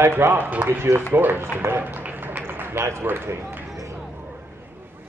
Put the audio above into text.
Drop. We'll get you a score in just a minute. Nice work, team.